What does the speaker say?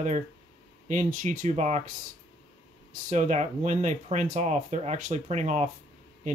In Chitubox so that when they print off, they're actually printing off in